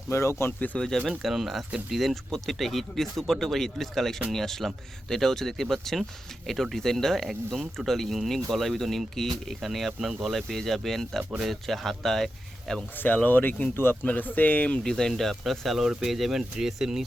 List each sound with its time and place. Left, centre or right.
0.1 s speech: left
0.8 s speech: centre
1.2 s speech: centre
13.0 s speech: left
14.8 s speech: centre